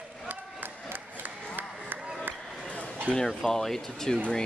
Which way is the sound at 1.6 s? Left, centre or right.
Right.